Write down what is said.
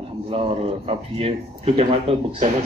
अल्हम्दुलिल्लाह। और अब ये क्योंकि हमारे पास बुक सेलर्स।